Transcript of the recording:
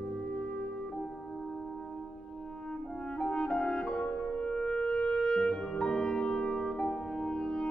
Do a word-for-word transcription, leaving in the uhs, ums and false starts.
(no speech)